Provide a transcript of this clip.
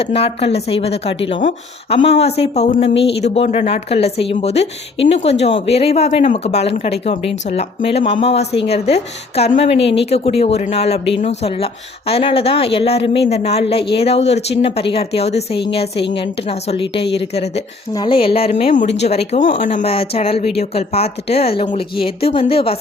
நாட்களில் செய்வதை காட்டிலும் அமாவாசை, பௌர்ணமி இது போன்ற நாட்களில் செய்யும்போது இன்னும் கொஞ்சம் விரைவாகவே நமக்கு பலன் கிடைக்கும் அப்படின்னு சொல்லலாம். மேலும் அமாவாசைங்கிறது கர்மவினையை நீக்கக்கூடிய ஒரு நாள் அப்படின்னு சொல்லலாம். அதனால தான் எல்லாருமே இந்த நாளில் ஏதாவது ஒரு சின்ன பரிகாரத்தையாவது செய்யுங்க செய்யுங்கன்ட்டு நான் சொல்லிகிட்டே இருக்கிறது. அதனால் எல்லாருமே முடிஞ்ச வரைக்கும் நம்ம சேனல் வீடியோக்கள் பார்த்துட்டு அதில் உங்களுக்கு எது வந்து